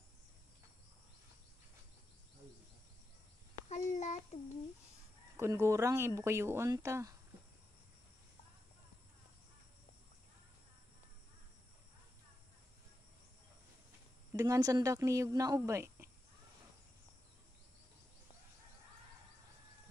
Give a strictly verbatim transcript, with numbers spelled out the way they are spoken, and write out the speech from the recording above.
Hala, tugi. Kun gurang, ibukayuon ta. Dungan sandak niyog naog bay.